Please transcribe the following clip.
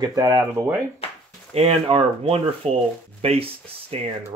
Get that out of the way. And our wonderful base stand.